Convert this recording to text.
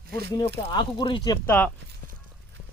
ఇప్పుడు దీని యొక్క ఆకు గురించి చెప్తా.